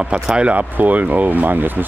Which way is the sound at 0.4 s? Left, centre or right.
Right.